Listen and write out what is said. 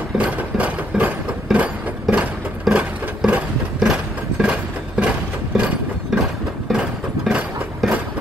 (no speech)